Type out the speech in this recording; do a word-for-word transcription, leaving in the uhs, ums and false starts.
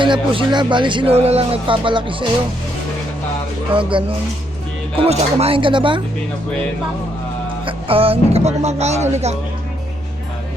Na po sila, bali si Lola lang nagpapalaki sa'yo. Oh, ganun. Kumusta? Kumain ka na ba? Divina Bueno, ah, Ah, hindi ka pa kumakain, halika.